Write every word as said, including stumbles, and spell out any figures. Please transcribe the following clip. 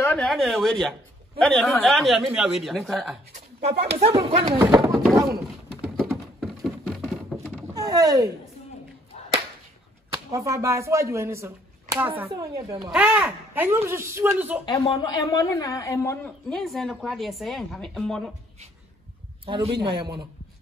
Ɛne ɛne wei dia. Ɛne ɛne me nua wei dia. Papa, me sɛ mo nkɔ ne mo nkɔ no. Hey. Kɔfa baa sɛ wagye w'ani so. Sasa. Sɛ ɔnyɛ bɛma. Eh, ɛnyɛ mo hwehwɛ w'ani so. Ɛmɔ no, ɛmɔ no na ɛmɔ no. Nyinsɛn no koraa deɛ sɛ yɛ nha me, ɛmɔ no. Na do bi nyuma yɛ mo no.